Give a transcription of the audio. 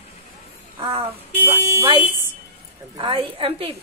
Vice MP.